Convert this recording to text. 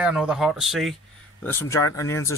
I know they're hard to see, but there's some giant onions.